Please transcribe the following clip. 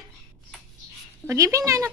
O, give me na, anak.